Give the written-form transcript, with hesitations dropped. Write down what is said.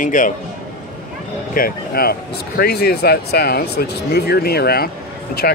And go. Okay, now, as crazy as that sounds, let's just move your knee around and check.